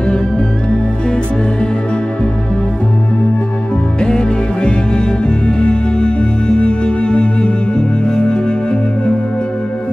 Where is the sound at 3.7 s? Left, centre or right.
Left.